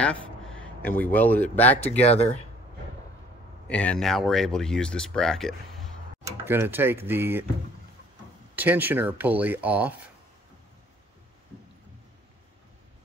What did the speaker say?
And we welded it back together, and now we're able to use this bracket. Going to take the tensioner pulley off.